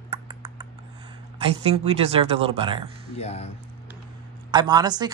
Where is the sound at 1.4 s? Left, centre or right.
Centre.